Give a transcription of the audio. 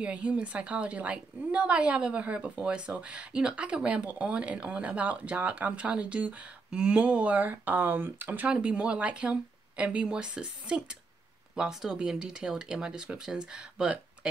And human psychology like nobody I've ever heard before. So, you know, I could ramble on and on about Jock. I'm trying to do more. I'm trying to be more like him and be more succinct while still being detailed in my descriptions. But